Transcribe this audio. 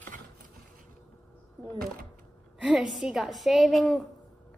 She got shaving.